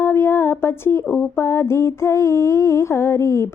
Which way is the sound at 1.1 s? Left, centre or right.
Left.